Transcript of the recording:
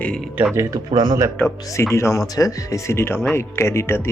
এইটা যেহেতু পুরানো laptop, CD ROM আছে, সেই সিডি রমে এই ক্যাডিটা দিয়ে।